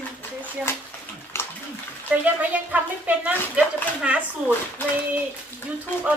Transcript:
Deuxième แต่ยังไม่ยังทำไม่เป็นนะ เดี๋ยวจะไปหาสูตรใน YouTube เอา